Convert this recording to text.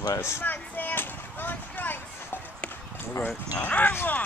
Les. Come on, Sam. On strikes. All right.